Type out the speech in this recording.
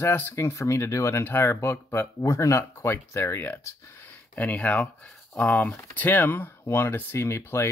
Asking for me to do an entire book, but we're not quite there yet. Anyhow, Tim wanted to see me play